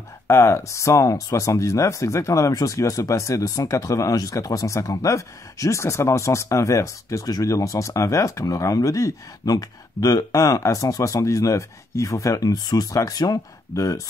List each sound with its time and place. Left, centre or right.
0.3 s speech: left
13.7 s speech: left